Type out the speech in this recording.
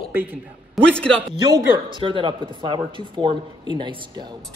Baking powder. Whisk it up, yogurt. Stir that up with the flour to form a nice dough.